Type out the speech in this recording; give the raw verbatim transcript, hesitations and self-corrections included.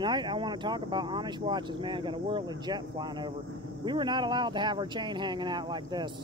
Tonight I want to talk about Amish watches, man. I got a worldly jet flying over. We were not allowed to have our chain hanging out like this.